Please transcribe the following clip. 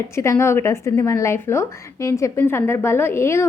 ఖచ్చితంగా ఒకటి వస్తుంది మన లైఫ్లో. నేను చెప్పిన సందర్భాల్లో ఏదో.